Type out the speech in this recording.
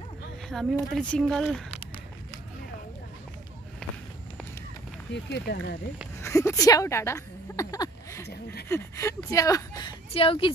हामी मात्रै सिङ्गल। त्यो के डाँडा रे? च्याउ डाँडा। च्याउ च्याउ कि।